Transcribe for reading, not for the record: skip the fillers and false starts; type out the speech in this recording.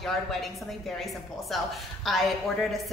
Yard wedding, something very simple. So I ordered a